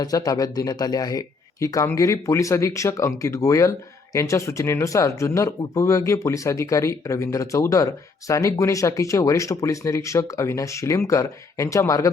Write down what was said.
ताब्यात देण्यात आले आहे. ही कामगिरी पोलीस अधीक्षक अंकित गोयल यांच्या सूचनेनुसार जुन्नर उपविभागीय पोलीस अधिकारी रवींद्र चौधर, स्थानिक गुन्हे शाखेचे वरिष्ठ पोलीस निरीक्षक अविनाश शिलिमकर यांच्या मार्गदर्शनाखाली.